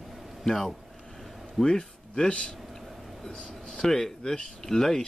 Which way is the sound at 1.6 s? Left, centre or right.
Centre.